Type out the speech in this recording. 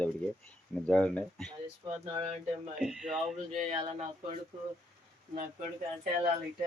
ఇంకా చూడండి. అలసిపోతున్నాడు అంటే మరి జాబులు చేయాలా నా కొడుకు అంటే వెళ్ళాలి ఇటు.